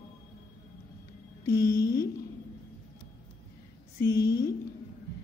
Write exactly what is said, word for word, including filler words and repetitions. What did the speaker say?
T C.